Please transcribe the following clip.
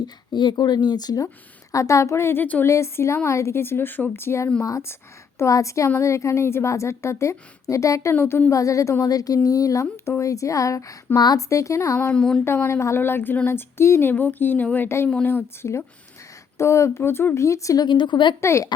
ইয়ে করে নিয়েছিল। আর তারপরে এই যে চলে এসেছিলাম, আর এদিকে ছিল সবজি আর মাছ। তো আজকে আমাদের এখানে এই যে বাজারটাতে, এটা একটা নতুন বাজারে তোমাদেরকে নিয়ে এলাম। তো এই যে আর মাছ দেখে না আমার মনটা মানে ভালো লাগছিল না যে কী নেবো কী নেবো, এটাই মনে হচ্ছিলো। তো প্রচুর ভিড় ছিল, কিন্তু খুব একটা।